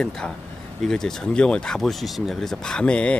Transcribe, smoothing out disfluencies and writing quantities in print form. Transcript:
센터 이거 이제 전경을 다 볼 수 있습니다. 그래서 밤에